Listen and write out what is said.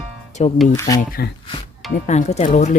โชคดีไปค่ะ แม่ปางก็จะลด